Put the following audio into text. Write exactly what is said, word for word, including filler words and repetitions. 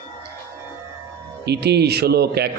ইতি শ্লোক এক।